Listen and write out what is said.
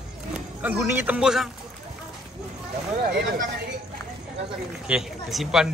Kan kuningnya tembus ang. Okey, kita simpan.